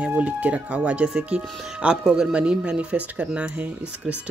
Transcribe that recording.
वो लिख के रखा हुआ। जैसे कि आपको अगर मनी मैनिफेस्ट करना है इस क्रिस्टल।